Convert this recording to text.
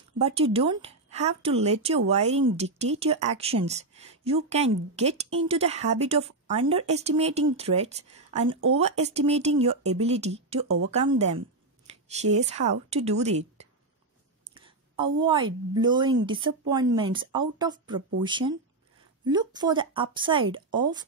But you don't have to let your wiring dictate your actions. You can get into the habit of underestimating threats and overestimating your ability to overcome them. Here's how to do it. Avoid blowing disappointments out of proportion. Look for the upside of